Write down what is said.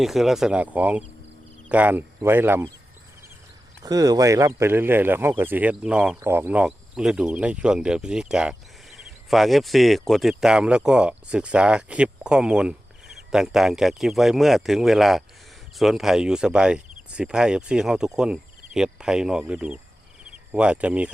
นี่คือลักษณะของ การไว้ลำ คือไว้ลำไปเรื่อยๆ แล้วเฮาก็สิเฮ็ดหน่อออกนอกฤดูในช่วงเดือนพฤศจิกา ฝาก FC กดติดตามแล้วก็ศึกษาคลิปข้อมูล ต่างๆ จากคลิปไว้เมื่อถึงเวลา สวนไผ่อยู่สบายสิพา FC เฮาทุกคนเฮ็ดไผ่นอกฤดู ว่าจะมี